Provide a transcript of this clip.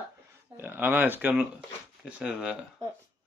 Anais, que és el.